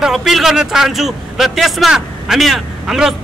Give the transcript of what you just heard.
Appeal गर्न चाहन्छु र त्यसमा हामी हाम्रो।